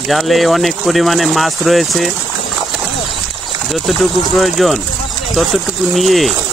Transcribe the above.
জালে অনেক পরিমাণে মাছ রয়েছে, যতটুকু প্রয়োজন ততটুকু নিয়ে।